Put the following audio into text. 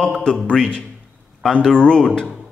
The bridge and the road.